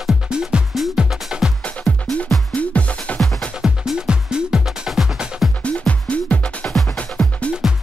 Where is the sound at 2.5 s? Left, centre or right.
Left.